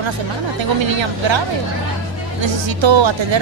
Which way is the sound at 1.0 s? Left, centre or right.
Right.